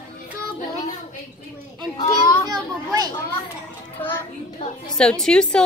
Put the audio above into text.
Syllables and 2 syllable breaks. So 2